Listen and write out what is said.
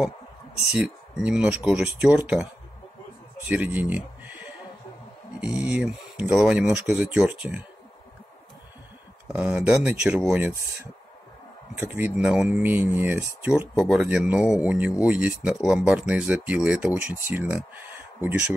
Немножко уже стерто в середине. И голова немножко затертее. Данный червонец, как видно, он менее стерт по бороде, но у него есть ломбардные запилы. Это очень сильно удешевляет.